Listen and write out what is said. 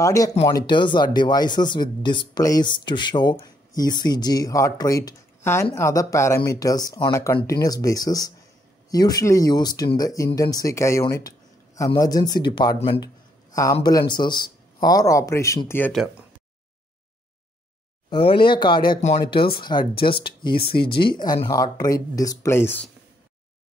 Cardiac monitors are devices with displays to show ECG, heart rate, and other parameters on a continuous basis, usually used in the intensive care unit, emergency department, ambulances, or operation theater. Earlier cardiac monitors had just ECG and heart rate displays.